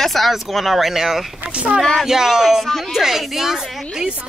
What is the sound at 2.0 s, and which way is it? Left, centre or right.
Speech, centre.